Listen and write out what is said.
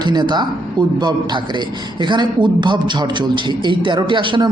নেতা উদ্ধব ঠাকরে। এখানে উদ্ভব ঝড় চলছে। এই 13টি আসনের।